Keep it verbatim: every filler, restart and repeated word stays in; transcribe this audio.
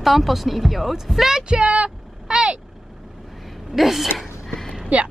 Tandpasta een idioot. Fleurtje! Hey! Dus ja.